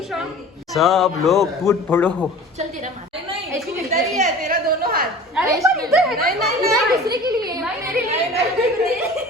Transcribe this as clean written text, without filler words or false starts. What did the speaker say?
सब लोग टूट पड़ो. चल, तेरा मार. नहीं, इधर ही है तेरा दोनों हाथ. अरे, पर इधर है. नहीं, नहीं, दूसरे के लिए, मेरे लिए.